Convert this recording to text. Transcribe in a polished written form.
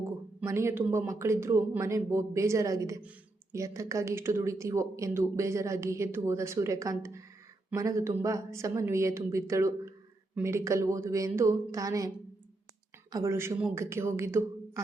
ಹೋಗು. ಮನೆಯ ತುಂಬ ಮಕ್ಕಳಿದ್ರೂ ಮನೆ ಬೇಜಾರಾಗಿದೆ. ಯಾತಕ್ಕಾಗಿ ಇಷ್ಟು ದುಡೀತೀಯೋ ಎಂದು ಬೇಜಾರಾಗಿ ಎದ್ದು ಹೋದ ಸೂರ್ಯಕಾಂತ್. ಮನದ ತುಂಬ ಸಮನ್ವಿಯೇ ತುಂಬಿದ್ದಳು. ಮೆಡಿಕಲ್ ಓದುವೆ ಎಂದು ತಾನೇ ಅವಳು ಶಿವಮೊಗ್ಗಕ್ಕೆ ಹೋಗಿದ್ದು.